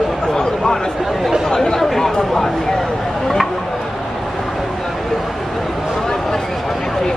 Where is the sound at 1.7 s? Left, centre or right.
Centre.